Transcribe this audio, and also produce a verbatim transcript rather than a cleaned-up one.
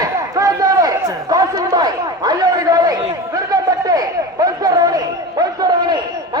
காசிம் பாய் ஐயோடி காலை விருதம்பட்டு பல்சர் ராணி பல்சர் ராணி.